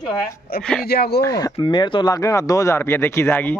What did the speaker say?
P जागो। मेरे तो लगेगा 2000 रुपया देखी जाएगी।